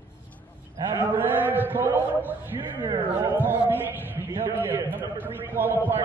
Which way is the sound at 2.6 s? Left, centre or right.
Right.